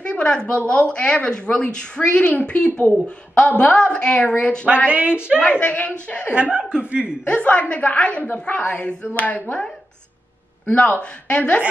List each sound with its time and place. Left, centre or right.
0.0 s a sound: centre
0.7 s speech: left
4.8 s speech: right
5.4 s speech: left
5.7 s speech: left
6.4 s speech: right
7.2 s speech: left
10.7 s speech: left